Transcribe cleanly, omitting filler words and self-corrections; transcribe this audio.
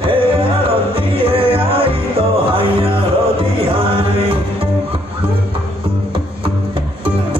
嘿呀落地嘿呀伊都海呀落地海。